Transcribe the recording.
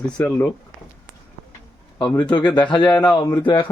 অফিসের লোক। অমৃতকে দেখা যায় না, অমৃত এখন।